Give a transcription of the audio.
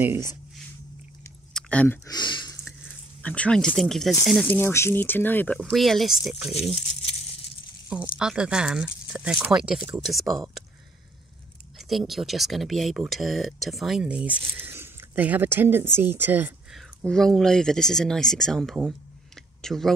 News. I'm trying to think if there's anything else you need to know, but realistically, or other than that they're quite difficult to spot, I think you're just going to be able to find these. They have a tendency to roll over. This is a nice example. To roll.